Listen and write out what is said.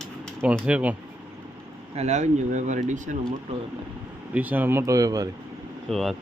કોણ છે, કોણ? કાલે આવી ગયો વેપારી, ડીસાનો મોટો વેપારી. ડીસાનો મોટો વેપારી, શું વાત.